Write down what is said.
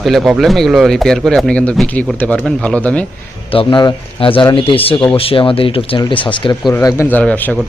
Display problem, এগুলো repair করে আপনি কিন্তু বিক্রি করতে পারবেন ভালো দামে। তো আপনারা যারা নিতে ইচ্ছুক অবশ্যই আমাদের ইউটিউব চ্যানেলটি সাবস্ক্রাইব করে রাখবেন। যারা ব্যবসা করতে।